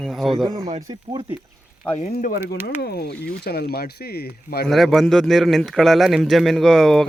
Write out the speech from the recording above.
ಇದನ್ನು ಮಾಡಿಸಿ ಪೂರ್ತಿ ಆ ಎಂಡ್ ವರ್ಗು you channel ಮಾಡಿಸಿ. ಅಂದರೆ ಬಂದದ್ ನೀರು ನಿಂತ್ಕೊಳ್ಳಲ್ಲ, ನಿಮ್ಮ ಜಮೀನಿಗೂ.